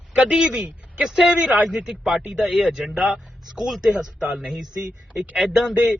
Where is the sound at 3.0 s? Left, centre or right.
Right.